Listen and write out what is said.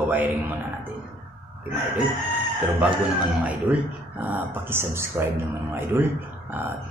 Wiring muna natin. Okay mga idol. Pero bago naman mga idol, paki-subscribe naman mga idol.